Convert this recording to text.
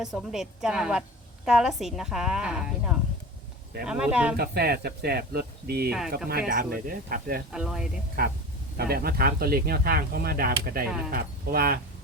สมเด็จจังหวัดกาฬสินธุ์นะคะ ค่ะ พี่น้อง แบบ เอามาดาม อุดหนุนกาแฟแซ่บๆรสดีกับมาดามเลยเด้อครับเด้อ อร่อยเด้อ ครับกับแบบมาถามตัวเลขแนวทางของมาดามก็ได้นะครับ เพราะว่า